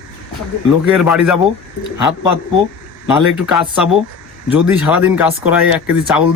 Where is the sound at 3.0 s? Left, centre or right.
Centre.